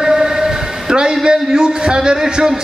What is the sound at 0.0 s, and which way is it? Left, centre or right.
A man's voice, right.